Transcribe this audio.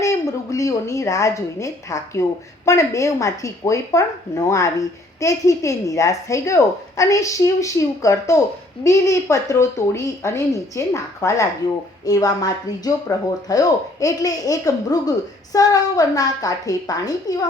મૃગલીઓની રાહ જોઈને થાક્યો, પણ બેવમાંથી કોઈ પણ ન આવી. તેથી તે નિરાશ થઈ ગયો અને શિવ શિવ કરતો બીલીપત્રો તોડી અને નીચે નાખવા લાગ્યો. એવામાં ત્રીજો પ્રહોર થયો એટલે એક મૃગ સરોવરના કાંઠે પાણી પીવા.